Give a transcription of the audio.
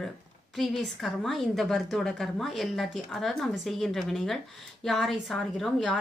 Previous கர்மா, இந்த பர்த்தோட கர்மா எல்லாத்தையும், அதாவது நம்ம செய்கின்ற வினைகள், யாரை சார்கிறோம், யார்.